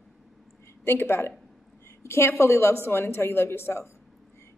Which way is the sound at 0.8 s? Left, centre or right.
Left.